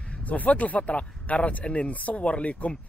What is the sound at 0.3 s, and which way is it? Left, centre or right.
Speech, left.